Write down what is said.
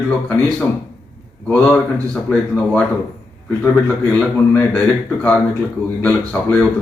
కనీసం గోదావరి నుంచి సప్లై అవుతున్న వాటర్ ఫిల్టర్ బెడ్లకు వెళ్లకుండానే డైరెక్ట్ కార్మికులకు ఇళ్లకు సప్లై అవుతుంది.